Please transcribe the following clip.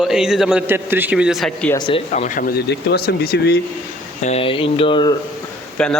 এই যে আমাদের 33 কেবি যে সাইটটি আছে আমার সামনে যে দেখতে পাচ্ছেন BCB indoor panel.